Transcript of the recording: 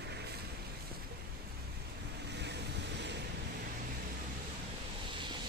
(no speech)